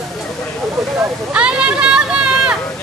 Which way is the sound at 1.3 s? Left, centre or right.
Centre.